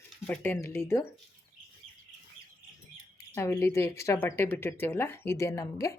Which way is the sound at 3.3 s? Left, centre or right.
Centre.